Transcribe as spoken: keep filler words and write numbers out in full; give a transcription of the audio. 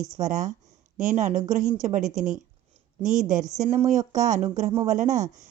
ఈశ్వర, నేను అనుగ్రహించబడి తిని. నీ దర్శనము యొక్క అనుగ్రహము వలన.